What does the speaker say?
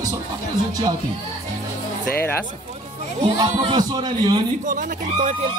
Professor para presentear aqui. Será? A professora Eliane. Ficou lá naquele canto, ele.